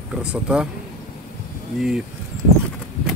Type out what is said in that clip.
Красота. И